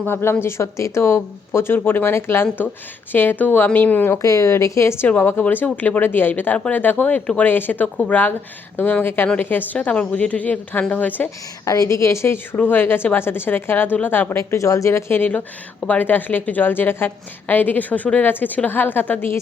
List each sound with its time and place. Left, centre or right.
0.0 s a woman's voice: left
4.2 s a woman's voice: left
5.0 s a woman's voice: left
9.7 s speech: centre
11.6 s speech: left
12.5 s a woman's voice: left
14.3 s speech: left
15.2 s a woman's voice: left